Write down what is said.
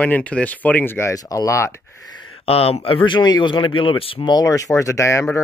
Went into this footings, guys, a lot. Originally, it was going to be a little bit smaller as far as the diameter.